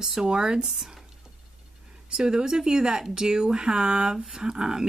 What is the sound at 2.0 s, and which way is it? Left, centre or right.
Speech, centre.